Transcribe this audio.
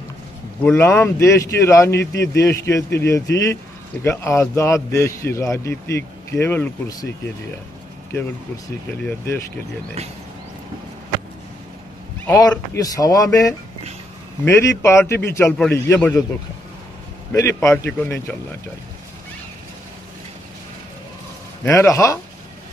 गुलाम देश की राजनीति देश के लिए थी, लेकिन आज़ाद देश की राजनीति केवल कुर्सी के लिए है, केवल कुर्सी के लिए, देश के लिए नहीं। और इस हवा में मेरी पार्टी भी चल पड़ी, ये मुझे दुख है। मेरी पार्टी को नहीं चलना चाहिए। मैं रहा।